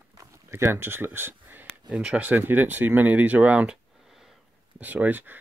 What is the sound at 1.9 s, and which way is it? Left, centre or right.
Speech, centre.